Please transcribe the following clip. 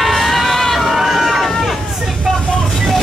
C'est pas.